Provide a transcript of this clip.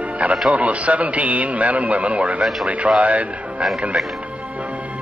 And a total of 17 men and women were eventually tried and convicted.